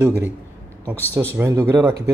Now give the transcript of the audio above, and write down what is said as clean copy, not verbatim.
Degrés. Donc 76 degrés راه كبير.